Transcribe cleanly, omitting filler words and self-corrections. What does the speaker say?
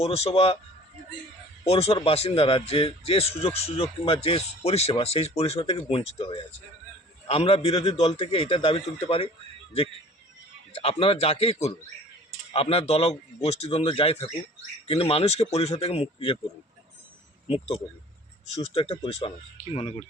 পৌরসভার বাসিন্দারা যে যে সুযোগ কিংবা যে পরিষেবা, সেই পরিষেবা থেকে বঞ্চিত হয়ে আছে। আমরা বিরোধী দল থেকে এটা দাবি তুলতে পারি যে আপনারা যাকেই করুন, আপনার দল গোষ্ঠীদ্বন্দ্ব যাই থাকুক, কিন্তু মানুষকে পরিষেবা থেকে মুক্ত করুন, সুস্থ একটা পরিষেবা আনুন। কি মনে করছেন?